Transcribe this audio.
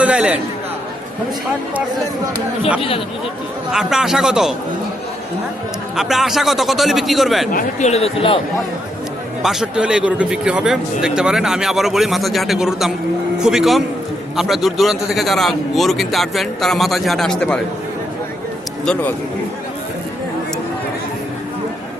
চাইলেন? আপনার আশা কত? আপনার আশা কত? কত হলে বিক্রি করবেন? 62 হলে এই গরুটি বিক্রি হবে, দেখতে পারেন। আমি আবারও বলি, মাতাজি হাটে গরুর দাম খুবই কম। আপনার দূর দূরান্ত থেকে যারা গরু কিনতে আসবেন তারা মাতাজি হাটে আসতে পারেন। ধন্যবাদ।